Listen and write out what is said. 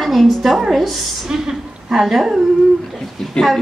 My name's Doris. Hello. How